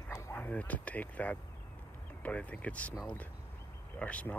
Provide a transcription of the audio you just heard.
I wanted it to take that, but I think it smelled our smell.